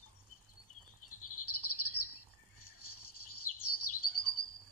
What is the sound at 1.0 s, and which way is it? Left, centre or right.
Bird, left.